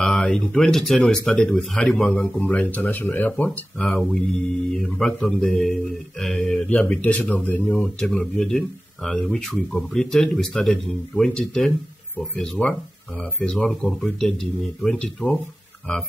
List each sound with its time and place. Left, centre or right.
0.0 s speech: centre
2.0 s speech: centre
3.9 s speech: centre; by 7.6 s left
7.6 s speech: centre